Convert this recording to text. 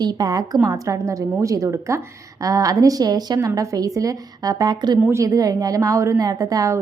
ഈ pack മാത്രമായിട്ടൊന്ന് remove ചെയ്ത് കൊടുക്കുക. അതിനുശേഷം നമ്മുടെ ഫേസിൽ പാക്ക് റിമൂവ് ചെയ്ത് കഴിഞ്ഞാലും ആ ഒരു നേരത്തെ ആ.